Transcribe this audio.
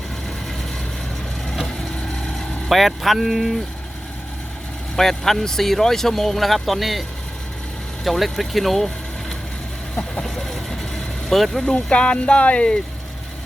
8,400 ชั่วโมงแล้วครับ ตอนนี้ เจ้าเล็กพริกขี้หนู เปิดฤดูกาลได้